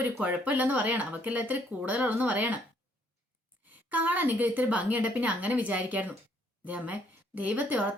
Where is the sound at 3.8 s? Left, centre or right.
Right.